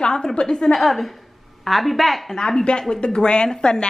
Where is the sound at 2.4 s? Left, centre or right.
Centre.